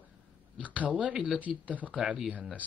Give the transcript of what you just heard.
القواعد التي اتفق عليها الناس.